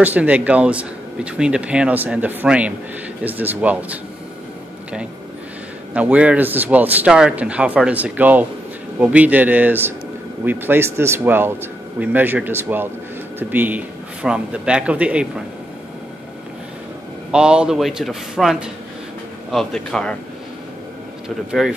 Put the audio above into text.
First thing that goes between the panels and the frame is this weld. Okay. Now, where does this weld start and how far does it go? What we did is we placed this weld, we measured this weld to be from the back of the apron all the way to the front of the car, to the very